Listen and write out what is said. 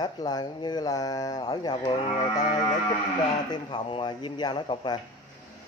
Hết là như là ở nhà vườn người ta để chích tiêm phòng viêm da nổi cục nè.